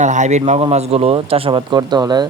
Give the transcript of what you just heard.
Hybrid মাগুর মাছগুলো চাষাবাদ করতে হলে।